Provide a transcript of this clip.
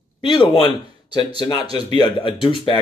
Be the one to not just be a douchebag.